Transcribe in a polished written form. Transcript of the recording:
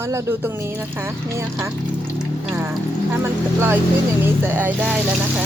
เราดูตรงนี้นะคะนี่นะคะ ถ้ามันลอยขึ้นอย่างนี้ใส่ไอได้แล้วนะคะ